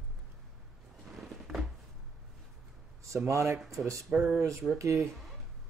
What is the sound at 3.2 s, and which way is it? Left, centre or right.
Speech, right.